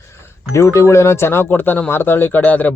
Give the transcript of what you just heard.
ಡ್ಯೂಟಿಗಳೇನೋ ಚೆನ್ನಾಗಿ ಕೊಡ್ತಾನೆ ಮಾರತ್ತಹಳ್ಳಿ ಕಡೆ, ಆದರೆ.